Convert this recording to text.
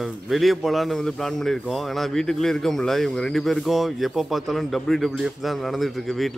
வெளியே போகலான்னு வந்து பிளான் பண்ணியிருக்கோம். ஏன்னா வீட்டுக்குள்ளே இருக்க முடியல. இவங்க ரெண்டு பேருக்கும் எப்போ பார்த்தாலும் WWF தான் நடந்துகிட்டு இருக்கு வீட்டில்.